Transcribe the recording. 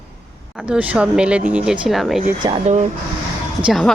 চাদর সব মেলে দিয়ে গেছিলাম, এই যে চাদর, জামা।